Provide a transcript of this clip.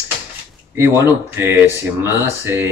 Y bueno, sin más,